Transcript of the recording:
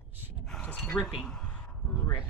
Just ripping, ripping.